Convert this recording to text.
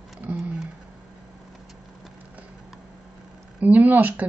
Немножко.